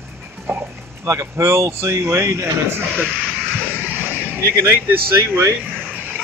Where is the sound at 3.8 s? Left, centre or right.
Right.